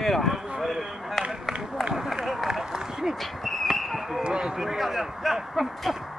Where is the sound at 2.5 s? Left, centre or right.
Right.